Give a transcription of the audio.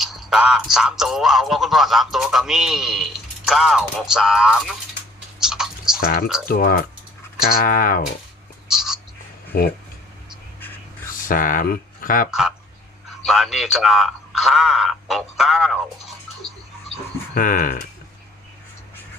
ก็สามตัวเอาว่าคุณพ่อสามตัวก็มี963 สามตัว963ครับ ครับบานนี้ก็569 5